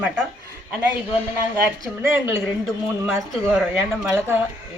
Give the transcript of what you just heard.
மாட்டோம். ஆனால் இது வந்து நாங்கள் அரைச்சோம்னா எங்களுக்கு 2-3 மாதத்துக்கு வரும். ஏன்னா மிளகா.